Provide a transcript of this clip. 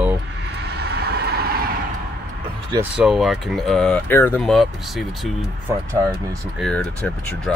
Just so I can air them up. You see the two front tires need some air. The temperature dropped.